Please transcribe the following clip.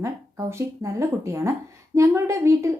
കൗശിക് നല്ല കുട്ടിയാണ്. ഞങ്ങളുടെ വീട്ടിൽ.